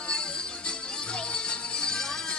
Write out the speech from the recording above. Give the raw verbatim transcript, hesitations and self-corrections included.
This way.